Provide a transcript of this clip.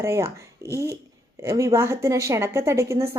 പറയാ, ഈ വിവാഹത്തിന് ക്ഷണക്കത്തടിക്കുന്ന.